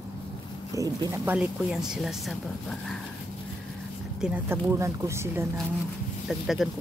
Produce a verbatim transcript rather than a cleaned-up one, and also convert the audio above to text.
Okay, binabalik ko yan sila sa baba. At tinatabunan ko sila ng dagdagan ko.